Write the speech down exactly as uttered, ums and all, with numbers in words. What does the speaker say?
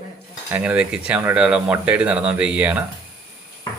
അങ്ങനെ ദേ കിച്ചാമണിയുടെ അവിടെ മുട്ടയടി നടന്നുകൊണ്ടിരിക്കുകയാണ്.